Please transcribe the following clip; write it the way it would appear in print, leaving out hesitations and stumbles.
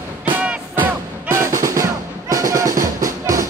(no speech)